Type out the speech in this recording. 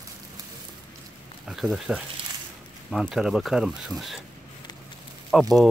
Arkadaşlar, mantara bakar mısınız? Abo.